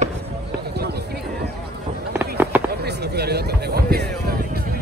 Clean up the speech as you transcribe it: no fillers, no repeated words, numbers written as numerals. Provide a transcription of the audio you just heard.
ワンピースのくだりだったね。ワンピース。